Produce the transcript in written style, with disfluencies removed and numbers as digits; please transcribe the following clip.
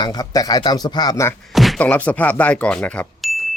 ครับ แต่ขายตามสภาพนะ ต้องรับสภาพได้ก่อนนะครับ